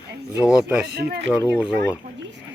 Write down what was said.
Золота сітка розова.